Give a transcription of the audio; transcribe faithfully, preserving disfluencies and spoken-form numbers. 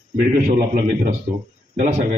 Medical स्टोरला आपला मित्र असतो, त्याला सांगायचं.